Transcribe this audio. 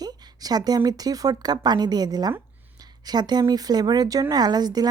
সাথে আমি 3/4 কাপ পানি দিয়ে দিলাম। সাথে আমি ফ্লেভারের জন্য এলাচ দিলাম।